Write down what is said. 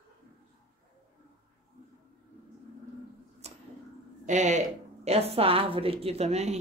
Essa árvore aqui também.